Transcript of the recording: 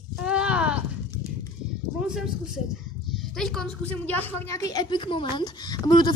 Ah, mohl jsem zkusit. Teď zkusím udělat fakt nějaký epic moment a budu to.